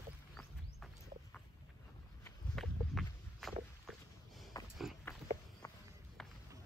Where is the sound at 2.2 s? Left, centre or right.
Centre.